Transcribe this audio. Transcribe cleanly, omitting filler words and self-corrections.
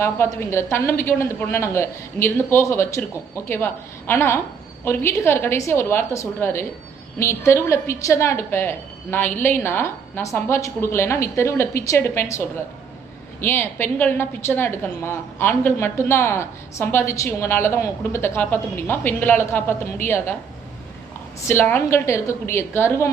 காப்பாற்றுவீங்கிற தன்னம்பிக்கையோடு அந்த பொண்ணை நாங்கள் இங்கேருந்து போக வச்சுருக்கோம். ஓகேவா? ஆனால் ஒரு வீட்டுக்காரர் கடைசியாக ஒரு வார்த்தை சொல்கிறாரு, நீ தெருவில் பிச்சை தான் எடுப்ப, நான் இல்லைன்னா, நான் சம்பாரிச்சு கொடுக்கலைன்னா நீ தெருவில் பிச்சை எடுப்பேன்னு சொல்கிறார். ஏன் பெண்கள்னால் பிச்சை தான் எடுக்கணுமா? ஆண்கள் மட்டும்தான் சம்பாதிச்சு உங்களால் தான் உங்கள் குடும்பத்தை காப்பாற்ற முடியுமா? பெண்களால் காப்பாற்ற முடியாதா? சில ஆண்கள்கிட்ட இருக்கக்கூடிய கர்வம்.